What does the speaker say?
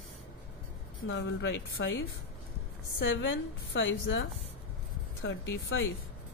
Now we'll write 5. 7 5s are 35.